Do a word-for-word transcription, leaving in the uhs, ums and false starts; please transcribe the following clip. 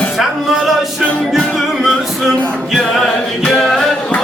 Sen Maraş'ın gülü müsün? Gel gel.